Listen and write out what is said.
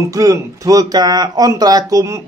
គ្រឿងធ្វើការអន្តរាគមន៍។